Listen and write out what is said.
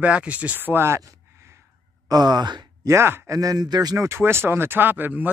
Back is just flat. Yeah, and then there's no twist on the top.